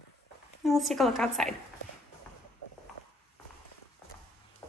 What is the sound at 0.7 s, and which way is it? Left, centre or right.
Speech, centre.